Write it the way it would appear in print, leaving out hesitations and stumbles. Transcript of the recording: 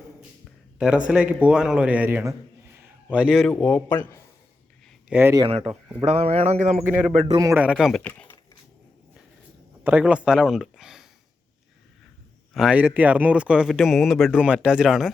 ടെറസിലേക്ക് പോകാനുള്ള ഒരു ഏരിയയാണ്. വലിയൊരു ഓപ്പൺ ഏരിയയാണ് കേട്ടോ. ഇവിടെ വേണമെങ്കിൽ നമുക്കിനി ഒരു ബെഡ്റൂം കൂടെ ഇറക്കാൻ പറ്റും. അത്രയ്ക്കുള്ള സ്ഥലമുണ്ട്. 1600 square feet, 3 bedroom attached ആണ്.